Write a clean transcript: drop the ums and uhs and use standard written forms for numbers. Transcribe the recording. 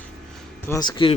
তো আজকের।